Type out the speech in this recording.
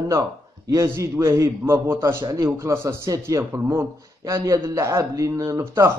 يزيد وهيب ما فوطاش عليه و classé septième في ال monde. يعني هذا اللاعب اللي نفتخر.